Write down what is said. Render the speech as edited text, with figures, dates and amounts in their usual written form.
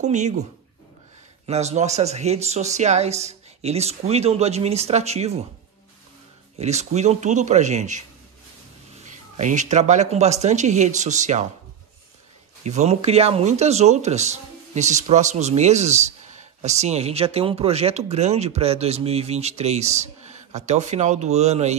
Comigo, nas nossas redes sociais. Eles cuidam do administrativo. Eles cuidam tudo pra gente. A gente trabalha com bastante rede social. E vamos criar muitas outras nesses próximos meses. Assim, a gente já tem um projeto grande para 2023. Até o final do ano aí.